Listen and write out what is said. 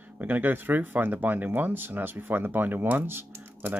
We're going to go through, find the binding ones, and as we find the binding ones, we're then